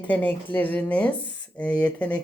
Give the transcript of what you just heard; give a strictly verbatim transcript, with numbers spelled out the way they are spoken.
Yetenekleriniz, e, yetenek.